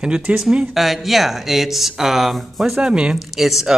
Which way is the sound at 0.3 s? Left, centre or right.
Right.